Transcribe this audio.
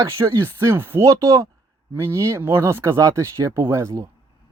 Так що із цим фото мені, можна сказати, ще повезло.